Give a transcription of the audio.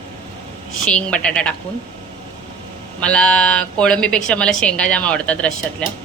शेंग बटाटा टाकून. मला कोळंबीपेक्षा मला शेंगा जाम आवडतात रश्श्यातल्या.